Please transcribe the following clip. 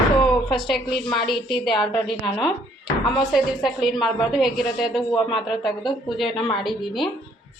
So ಫಸ್ಟೇ clean ಮಾಡಿ ಇಟ್ಟಿದ್ದೆ ಆಲ್ರೆಡಿ ನಾನು. ಅಮಾವಾಸ್ಯೆ ದಿವಸ ಕ್ಲೀನ್ ಮಾಡಬಾರ್ದು, ಹೇಗಿರುತ್ತೆ ಅದು ಹೂವು ಮಾತ್ರ ತೆಗೆದು ಪೂಜೆಯನ್ನು ಮಾಡಿದ್ದೀನಿ.